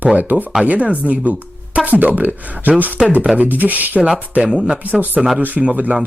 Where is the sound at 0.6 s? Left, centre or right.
Right.